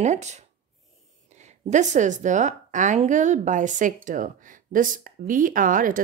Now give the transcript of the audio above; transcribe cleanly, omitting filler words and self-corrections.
This is the angle bisector. This BR, it